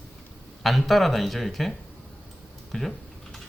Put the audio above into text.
안 따라다니죠, 이렇게. 그죠?